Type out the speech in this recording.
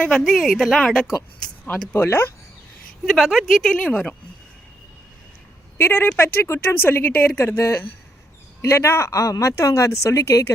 வந்து இதெல்லாம் அடக்கும். அதுபோல் இது பகவத்கீதையிலையும் வரும். பிறரை பற்றி குற்றம் சொல்லிக்கிட்டே இருக்கிறது, இல்லைன்னா மற்றவங்க அதை சொல்லி கேட்கறது.